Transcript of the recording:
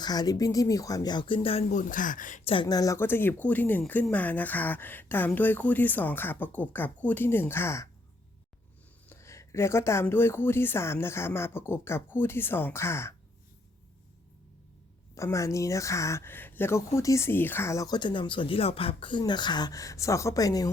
ค่ะริบบิ้นที่มีความยาวขึ้นด้านบนค่ะ จากนั้นเราก็จะหยิบคู่ที่ 1 ขึ้นมานะคะ ตามด้วยคู่ที่ 2 ค่ะ ประกบกับคู่ที่ 1 ค่ะ แล้วก็ตามด้วยคู่ที่ 3 นะคะ มาประกบกับคู่ที่ 2 ค่ะ ประมาณนี้นะคะ แล้วก็คู่ที่ 4 ค่ะ เราก็จะนำส่วนที่เราพับครึ่งนะคะ สอดเข้าไปใน